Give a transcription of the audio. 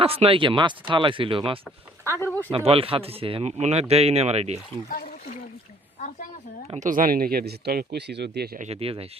মাছ নাই কে? মাছ তো থালা লাগছিল মাছ। আগের বসে না, বল খাতিছে মনে হয়, দেয়নি আমার আইডিয়া। আগের বসে দিয়ে দিছে। আর চ্যাং আছে। আমি তো জানি না কি দিছে, তোকে কইছি যে দিয়ে এসে দিয়ে যাইস।